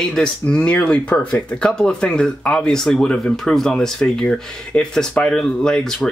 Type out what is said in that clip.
Made this nearly perfect. A couple of things that obviously would have improved on this figure if the spider legs were